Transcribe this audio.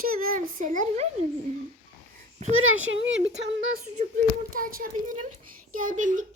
Şey verseler veririm. Turan, şimdi bir tane daha sucuklu yumurta açabilirim. Gel birlikte.